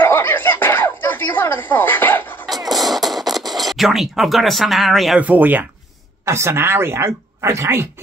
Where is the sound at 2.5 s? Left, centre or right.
Centre.